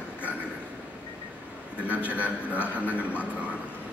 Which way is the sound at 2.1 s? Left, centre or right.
Right.